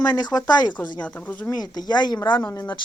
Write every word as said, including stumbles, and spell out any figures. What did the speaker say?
Мене хватає козенятам, розумієте? Я їм рано не.